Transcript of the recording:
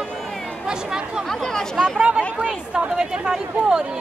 La prova è questa, dovete fare i cuori.